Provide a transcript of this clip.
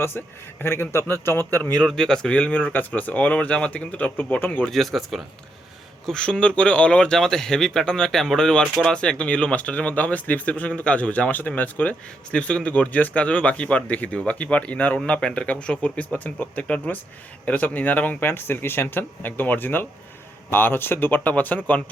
আছে। এখানে কিন্তু আপনার চমৎকার মিরর দিয়ে কাজ করে, রিয়েল মিরর কাজ করা আছে। অল ওভার জামাতে কিন্তু top to bottom gorgeous কাজ করা। খুব সুন্দর করে অল ওভার জামাতে হেভি প্যাটার্ন একটা এমব্রয়ডারি ওয়ার্ক করা আছে, একদম ইয়েলো মাস্টার্ডের মধ্যে হবে। স্লিভসের পেছনে কিন্তু কাজ হবে, জামার সাথে ম্যাচ করে স্লিভসও কিন্তু গর্জিয়াস কাজ হবে। বাকি পার্ট দেখিয়ে দিব। বাকি পার্ট ইনার, ওড়না, প্যান্টের কাপড় সহ 4 পিস পাচ্ছেন প্রত্যেকটা ড্রেস। এটা হচ্ছে আপনি ইনার এবং প্যান্ট সিল্কি শ্যান্টন, একদম অরিজিনাল। আর হচ্ছে দুপাট্টা পাচ্ছেন।